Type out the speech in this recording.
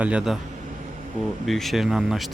Antalya'da bu büyükşehirin anlaştığı.